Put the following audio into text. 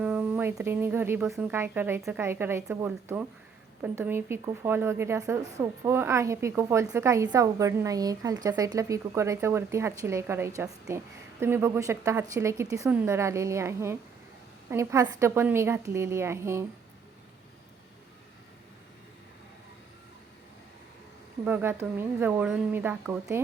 मैत्रिणी घरी बसून काय करायचं काय करायचं बोलतो, पण तुम्ही पिको फॉल वगैरे असं सोपं आहे. पिको फॉलचं काहीच अवघड नाही आहे. खालच्या साईडला पिको करायचं, वरती हातशिलाई करायची असते. तुम्ही बघू शकता हातशिलाई किती सुंदर आलेली आहे आणि फास्ट पण मी घातलेली आहे. बघा तुम्ही, जवळून मी दाखवते.